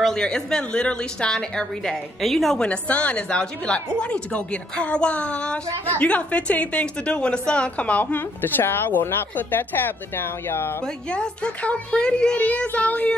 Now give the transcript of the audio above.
Earlier, it's been literally shining every day. And you know when the sun is out, you be like, oh, I need to go get a car wash. You got 15 things to do when the sun come out. The child will not put that tablet down, you all. But yes, look how pretty it is out here.